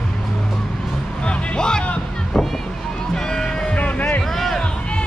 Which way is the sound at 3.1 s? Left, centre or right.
Centre.